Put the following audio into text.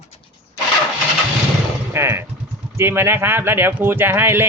จิ้มมานะครับ แล้วเดี๋ยวครูจะให้เร่ง